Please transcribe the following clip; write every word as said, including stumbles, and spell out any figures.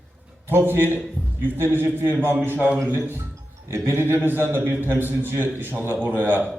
TOKİ, yüklenici firma, müşavirlik, e, belediyemizden de bir temsilci inşallah oraya.